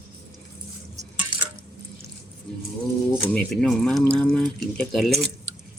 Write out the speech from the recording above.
โอ้ ป้อแม่ปี้น้อง มา มา มา กิ๋นตวยกั๋นเร็ว